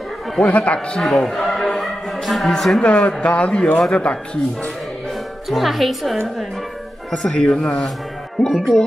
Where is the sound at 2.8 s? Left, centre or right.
Left.